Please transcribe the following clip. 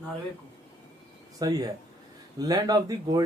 Norway को। सही है। Land of the